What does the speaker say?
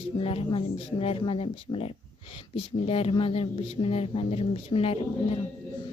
Bismillahirrahmanirrahim. Bismillahirrahmanirrahim. Bismillahirrahmanirrahim. Bismillahirrahmanirrahim. Bismillahirrahmanirrahim.